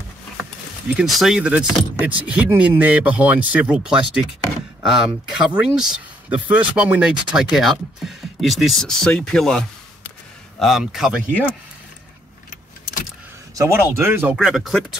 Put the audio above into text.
You can see that it's hidden in there behind several plastic coverings. The first one we need to take out is this C-pillar cover here. So what I'll do is I'll grab a clip